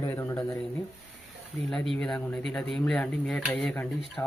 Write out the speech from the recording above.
అయితే ఉండడం జరిగింది. దీనిలో అయితే ఈ విధంగా ఉన్నాయి. దీనిలో అయితే ఏం లేదండి, మీరే ట్రై చేయకండి.